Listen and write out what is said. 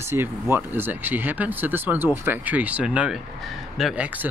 See what has actually happened. So this one's all factory, so no accident.